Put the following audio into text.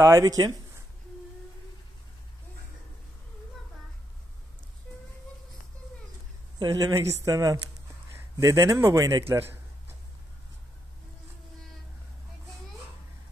Sahibi kim? Baba, söylemek istemem. Söylemek istemem. Dedenin mi bu inekler? Dedenin.